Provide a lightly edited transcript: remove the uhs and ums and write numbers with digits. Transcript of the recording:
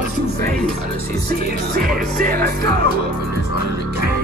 Two phase. Shit, let's go.